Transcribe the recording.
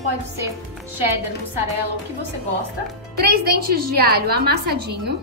Pode ser cheddar, mussarela, o que você gosta. 3 dentes de alho amassadinho.